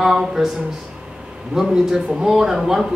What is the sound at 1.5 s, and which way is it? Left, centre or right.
Speech, centre.